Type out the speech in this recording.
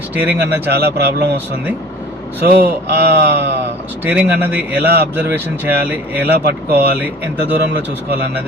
Steering అన్నది చాలా problem వస్తుంది. సో ఆ స్టీరింగ్ అన్నది ఎలా అబ్జర్వేషన్ చేయాలి, ఎలా పట్టుకోవాలి, ఎంత దూరంలో చూసుకోవాలి అన్నది.